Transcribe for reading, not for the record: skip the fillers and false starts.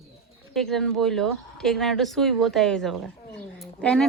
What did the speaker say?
টেকরান বইলো, টেকরান একটু শুইবো তাই হয়ে যাবো, তাই না?